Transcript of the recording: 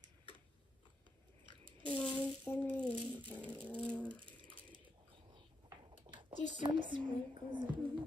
泣いてないんだよ。Just some sprinkles.